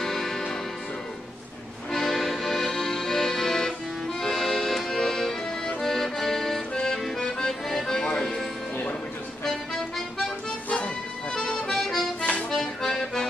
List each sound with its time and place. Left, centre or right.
0.0 s music: centre
1.9 s music: centre
2.1 s accordion: centre
6.7 s accordion: left
7.8 s music: left
9.4 s music: centre
11.3 s accordion: left
12.2 s accordion: left
12.4 s accordion: centre